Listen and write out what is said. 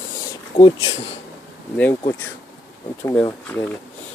고추, 매운 고추 엄청 매워. 이게.